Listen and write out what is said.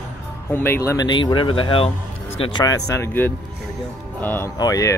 Homemade lemonade, whatever the hell. Just gonna try it. Sounded good. Here we go. Oh yeah.